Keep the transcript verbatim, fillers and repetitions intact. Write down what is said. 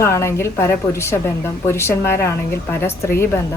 ആണെങ്കിൽ പരപുരുഷ ബന്ധം, പുരുഷന്മാരാണെങ്കിൽ പരസ്ത്രീ ബന്ധം.